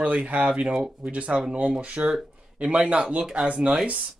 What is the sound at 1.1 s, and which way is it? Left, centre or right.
A man's voice, right.